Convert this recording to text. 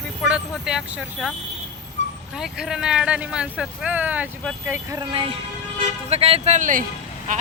मी पडत होते अक्षरशः. काय खरं नाही अडाणी माणसाचं, अजिबात काही खरं नाही. तुझं काय चाललंय?